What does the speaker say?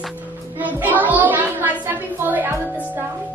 Like falling, like something falling out of the sky.